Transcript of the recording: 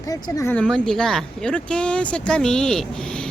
8,000원 하는 먼디가 이렇게 색감이.